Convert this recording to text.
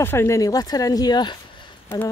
I found any litter in here.